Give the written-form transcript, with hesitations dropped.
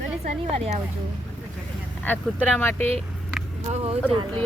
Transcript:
અને શનિવારે આવજો. આ કૂતરા માટે રોટલી.